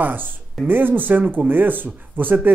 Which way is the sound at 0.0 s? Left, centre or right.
Right.